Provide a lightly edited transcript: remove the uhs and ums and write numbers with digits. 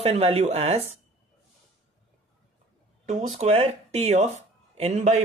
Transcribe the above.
N value as 2 square T of n by